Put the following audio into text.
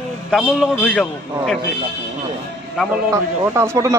দামৰ লগত হৈ যাব। দামৰ লগত হৈ যাব। ট্ৰান্সপৰ্টৰ।